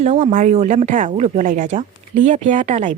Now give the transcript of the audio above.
လုံးဝမာရီကိုလက်မထပ်ဘူးလို့ပြောလိုက်တာကြောင့်လီကဖျားတက်လိုက်။